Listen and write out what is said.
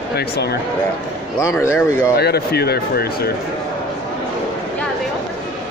Thanks, Lummer. Yeah. Lummer, there we go. I got a few there for you, sir. Yeah, they all.